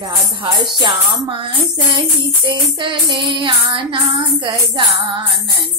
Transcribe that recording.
राधा श्याम सहित चले आना गजानन।